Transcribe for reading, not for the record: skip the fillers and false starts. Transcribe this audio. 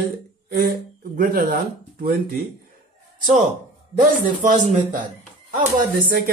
A greater than 20. So that's the first method. How about the second?